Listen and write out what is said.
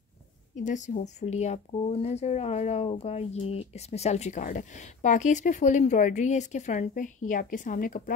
इधर से होपफुली आपको नज़र आ रहा होगा, ये इसमें सेल्फ रिकार्ड है। बाकी इस पर फुल एम्ब्रॉयडरी है इसके फ्रंट पे। ये आपके सामने कपड़ा।